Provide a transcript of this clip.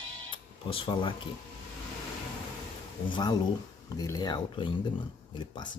Posso falar aqui. O valor dele é alto ainda, mano. Ele passa.